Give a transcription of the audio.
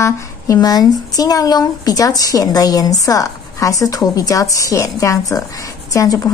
你们尽量用比较浅的颜色，还是涂比较浅这样子，这样就不会。